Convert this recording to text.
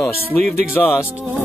Sleeved exhaust.